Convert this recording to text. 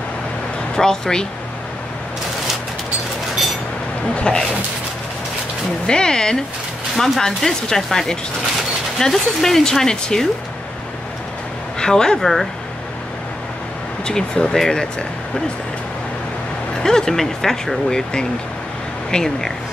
For all three. Okay. And then Mom found this, which I find interesting. Now this is made in China too. However, what you can feel there, that's a, what is that? I think that's a manufacturer weird thing hanging there.